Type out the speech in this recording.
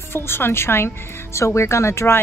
Full sunshine, so we're gonna dry